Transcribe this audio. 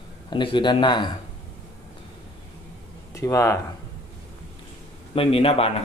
อันนี้คือด้านหน้า ที่ว่า ไม่มีหน้าบานนะ